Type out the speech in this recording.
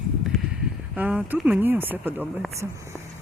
Тут мені все подобається.